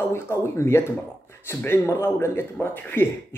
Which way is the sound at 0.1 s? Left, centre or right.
Left.